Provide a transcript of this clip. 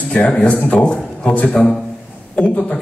Gleich am ersten Tag hat sie dann unter der